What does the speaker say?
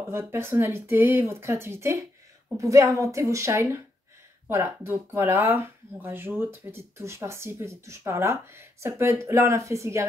Votre personnalité, votre créativité. Vous pouvez inventer vos shines. Voilà, donc voilà, on rajoute petite touche par-ci, petite touche par-là. Ça peut être, là on a fait cigarette.